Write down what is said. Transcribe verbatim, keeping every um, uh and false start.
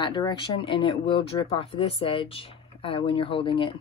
That direction, and it will drip off this edge uh, when you're holding it.